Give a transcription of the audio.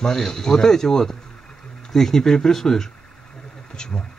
Смотри, вот эти вот. Ты их не перепрессуешь. Почему?